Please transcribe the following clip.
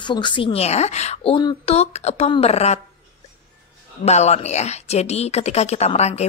Fungsinya untuk pemberat balon ya. Jadi ketika kita merangkai